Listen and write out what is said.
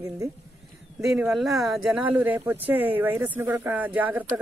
దీనివల్ల జనాలు రేపొచ్చే ఈ వైరస్ను కూడా జాగ్రత్తగా.